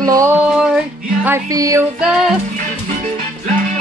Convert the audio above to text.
Lord, I feel the.